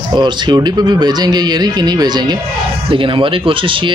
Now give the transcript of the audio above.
और COD पे भी भेजेंगे, ये नहीं कि नहीं भेजेंगे, लेकिन हमारी कोशिश ये।